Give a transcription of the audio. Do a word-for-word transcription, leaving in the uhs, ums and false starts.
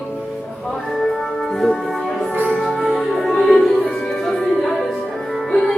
Люди. Мої діточки, козеняточка, ви.